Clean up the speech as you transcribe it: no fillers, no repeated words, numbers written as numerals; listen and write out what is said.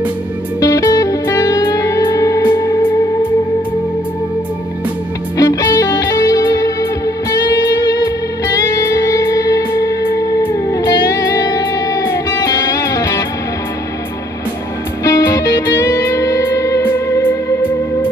(no speech)